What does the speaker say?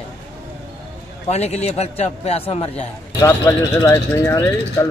पानी के लिए बच्चा प्यासा मर जाए। 7 बजे से लाइट नहीं आ रही। कल।